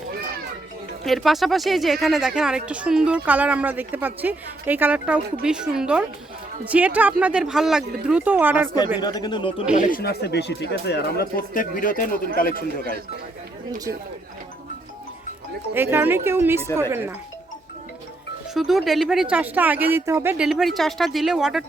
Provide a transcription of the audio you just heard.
এর পাশাপাশি এই যে এখানে দেখেন আরেকটা সুন্দর কালার আমরা দেখতে পাচ্ছি, এই কালারটাও খুবই সুন্দর। যেটা আপনাদের ভাল লাগবে দ্রুত অর্ডার করবেন। আজকের ভিডিওতে কিন্তু নতুন কালেকশন আসছে বেশি, ঠিক আছে? আর আমরা প্রত্যেক ভিডিওতে নতুন কালেকশন ঢোকাই। জি, এই কারণে কেউ মিস করবেন না। শুধু ডেলিভারি চার্জটা আগে দিতে হবে। ডেলিভারি চার্জটা দিলে অর্ডার।